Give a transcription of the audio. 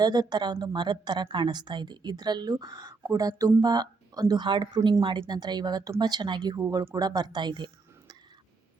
ಗಿಡದ ಥರ, ಒಂದು ಮರದ ಥರ ಕಾಣಿಸ್ತಾ ಇದೆ. ಇದರಲ್ಲೂ ಕೂಡ ತುಂಬ ಒಂದು ಹಾರ್ಡ್ ಪ್ರೂನಿಂಗ್ ಮಾಡಿದ ನಂತರ ಇವಾಗ ತುಂಬ ಚೆನ್ನಾಗಿ ಹೂಗಳು ಕೂಡ ಬರ್ತಾ ಇದೆ.